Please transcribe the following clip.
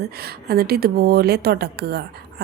എന്നിട്ട് ഇതുപോലെ തുടക്കുക.